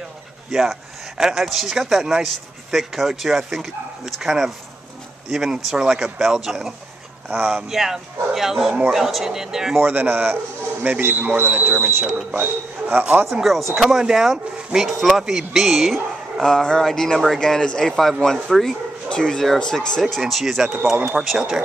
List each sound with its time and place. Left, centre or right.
0.5 s speech: centre
7.2 s speech: centre
7.7 s speech: centre
9.8 s speech: right
12.4 s a man's voice: right
13.3 s speech: centre
16.4 s a sound: centre
18.2 s speech: centre
19.0 s speech: centre